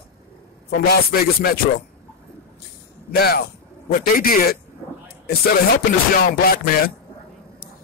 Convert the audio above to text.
From Las Vegas Metro. Now, what they did, instead of helping this young black man,